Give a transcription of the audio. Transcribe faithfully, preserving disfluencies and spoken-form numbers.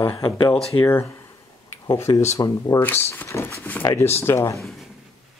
A belt here. Hopefully this one works. I just uh,